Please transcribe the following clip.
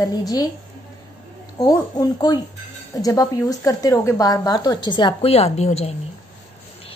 लीजिए और उनको जब आप यूज़ करते रहोगे बार बार तो अच्छे से आपको याद भी हो जाएंगे।